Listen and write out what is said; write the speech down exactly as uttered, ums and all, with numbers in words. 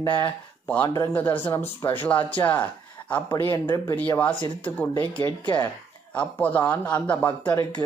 என்ன பாண்டுரங்க தரிசனம் ஸ்பெஷலாச்சா அப்படி என்று பெரியவா சிரித்து கொண்டே கேட்க, அப்போதான் அந்த பக்தருக்கு.